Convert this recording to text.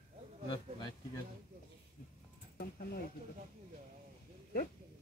Light ঠিক আছে।